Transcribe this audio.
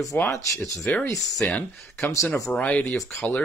Watch. It's very thin, comes in a variety of colors.